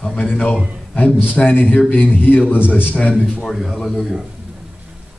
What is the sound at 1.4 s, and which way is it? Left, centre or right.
A man's voice, left.